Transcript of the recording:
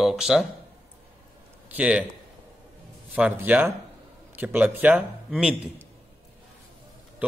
Τόξα και φαρδιά και πλατιά μύτη.